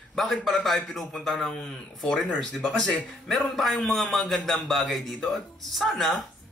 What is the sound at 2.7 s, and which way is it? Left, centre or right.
A man's voice, centre.